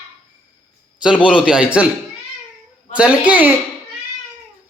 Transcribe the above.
चल, बोलवते आई, चल चल की.